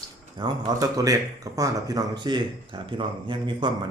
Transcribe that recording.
เอาแต่ตัวเลขก็พอละพี่น้อง FC ถ้าพี่น้องยังมีความมั่น